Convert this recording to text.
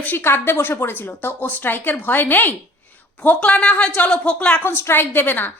কাঁদতে বসে পড়েছিল। তো ও স্ট্রাইকের ভয় নেই। ফোকলা না হয় চলো, ফোকলা এখন স্ট্রাইক দেবে না।